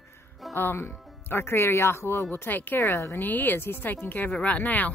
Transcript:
Our Creator Yahuwah will take care of, and He is. He's taking care of it right now.